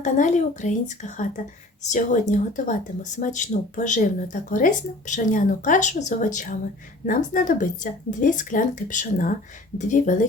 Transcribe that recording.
Каналі Українська хата. Сьогодні готуватиму смачну, поживну та корисну пшоняну кашу з овочами. Нам знадобиться 2 склянки пшона, 2 великі